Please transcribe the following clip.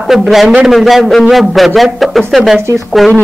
आपको ब्रांडेड मिल जाए in your budget तो उससे बेस्ट चीज कोई नहीं।